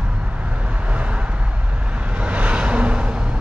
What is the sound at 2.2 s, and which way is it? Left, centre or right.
Vehicle, right.